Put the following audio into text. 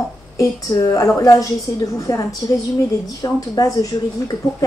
Est, alors là, j'ai essayé de vous faire un petit résumé des différentes bases juridiques pour